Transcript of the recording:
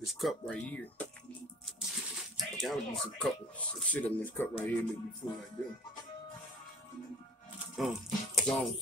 This cup right here. Gotta be some cup, some shit in this cup right here make me feel like them. Zone.